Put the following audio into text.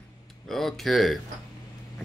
Okay.